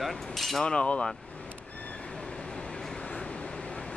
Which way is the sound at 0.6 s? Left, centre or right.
Left.